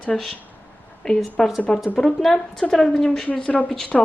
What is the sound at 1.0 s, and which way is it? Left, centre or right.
A woman's voice, centre.